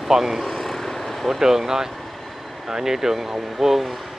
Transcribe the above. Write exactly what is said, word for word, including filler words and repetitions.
Phần của trường thôi, à, như trường Hùng Vương.